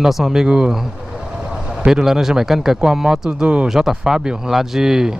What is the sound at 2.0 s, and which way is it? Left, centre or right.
Speech, centre.